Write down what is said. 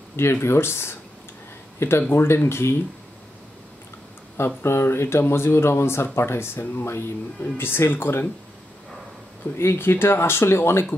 Dear viewers, এটা golden ঘি। আপনার এটা মজিবুর রহমান স্যার পাঠাইছেন, মাই সেল করেন। তো এই ঘিটা আসলে অনেক।